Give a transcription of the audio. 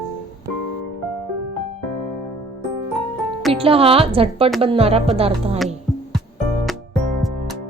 पिठलं हा झटपट बनणारा पदार्थ आहे.